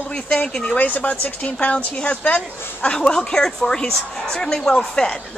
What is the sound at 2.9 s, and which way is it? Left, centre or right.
Speech, centre.